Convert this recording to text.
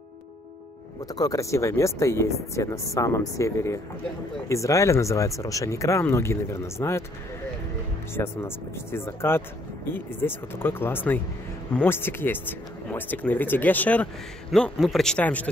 Вот такое красивое место есть на самом севере Израиля, называется Рош Ханикра, многие, наверное, знают. Сейчас у нас почти закат, и здесь вот такой классный мостик есть. Мостик на иврите Гешер. Но мы прочитаем, что